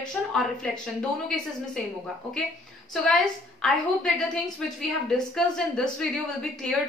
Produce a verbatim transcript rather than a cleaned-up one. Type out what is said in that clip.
और reflection दोनों cases में same होगा। Okay, so guys, I hope that the things which we have discussed in this video will be clear.